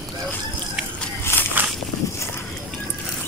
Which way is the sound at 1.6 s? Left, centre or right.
Right.